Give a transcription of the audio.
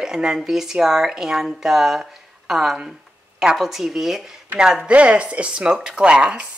And then VCR and the Apple TV. Now this is smoked glass.